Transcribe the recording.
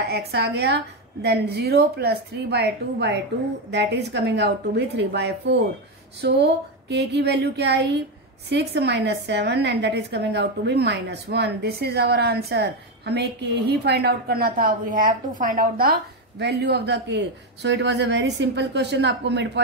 X आ गया, then 0 plus 3 by 2 by 2, that is coming out to be 3 by 4. So k की value क्या आई? 6 minus 7 and that is coming out to be minus 1. This is our answer. हमें k ही find out करना था. We have to find out the value of the k. So it was a very simple question. आपको mid point.